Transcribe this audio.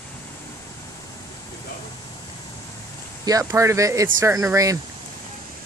Yep, part of it. It's starting to rain.